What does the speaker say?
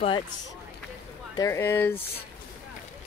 But there is